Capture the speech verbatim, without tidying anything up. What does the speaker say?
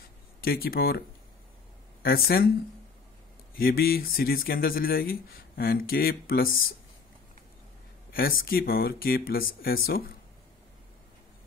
के की power S N ये भी सीरीज के अंदर चली जाएगी, एंड के प्लस एस की power k plus s of।